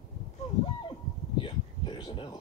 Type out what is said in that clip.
Yeah, there's an